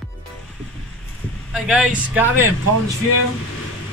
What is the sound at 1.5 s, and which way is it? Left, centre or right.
Speech, centre.